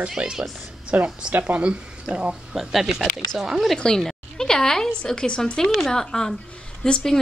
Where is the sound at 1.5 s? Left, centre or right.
Right.